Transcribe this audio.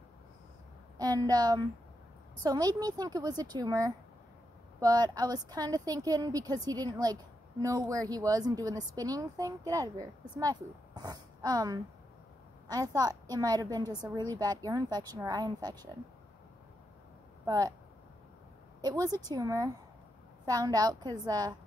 And so it made me think it was a tumor, but I was kind of thinking because he didn't like know where he was and doing the spinning thing. Get out of here. This is my food. I thought it might have been just a really bad ear infection or eye infection. But it was a tumor. Found out because